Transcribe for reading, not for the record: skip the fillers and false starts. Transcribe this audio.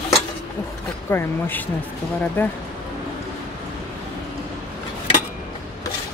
Ух, какая мощная сковорода.